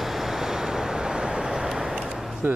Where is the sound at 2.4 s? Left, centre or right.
Right.